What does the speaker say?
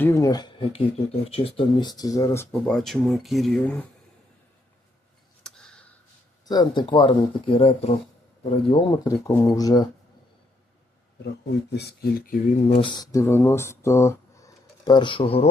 Рівня, який тут в чистому місці, зараз побачимо, який рівень. Це антикварний такий ретро-радіометр, якому вже, рахуйте, скільки він у нас, 91-го року.